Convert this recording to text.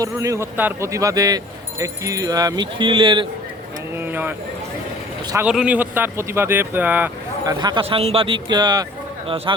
Rooney হত্যার প্রতিবাদে একটি মিছিলের, সাগর রুনি হত্যার প্রতিবাদে ঢাকা সাংবাদিক।